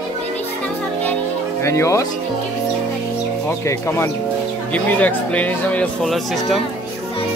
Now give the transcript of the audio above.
And yours? Okay, come on. Give me the explanation of your solar system.